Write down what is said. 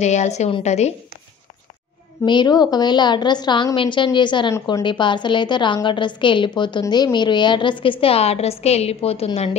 చేయాల్సి ఉంటుంది. మీరు ఒకవేళ address wrong mention చేశారనుకోండి, పార్సల్ అయితే రాంగ్ అడ్రస్కే వెళ్ళిపోతుంది. మీరు ఏ అడ్రస్కి ఇస్తే ఆ అడ్రస్కే వెళ్ళిపోతుందండి.